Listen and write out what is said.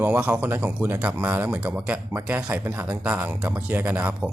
มองว่าเขาคนนั้นของคุณนะกลับมาแล้วเหมือนกับว่ามาแก้ไขปัญหาต่างๆ กลับมาเคลียร์กันนะครับผม